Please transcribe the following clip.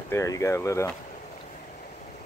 There you got a little.